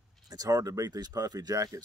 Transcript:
It's hard to beat these puffy jackets.